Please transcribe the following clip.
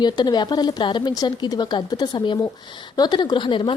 నూతన వ్యాపారాలు ప్రారంభించడానికి ఇది ఒక అద్భుత సమయము. నూతన గృహ నిర్మాణ.